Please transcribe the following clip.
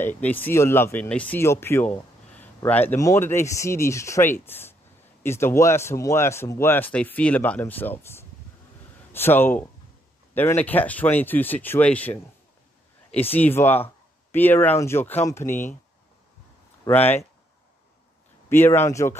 They see you're loving, they see you're pure, right? The more that they see these traits, is the worse and worse and worse they feel about themselves. So they're in a catch-22 situation. It's either be around your company, right? Be around your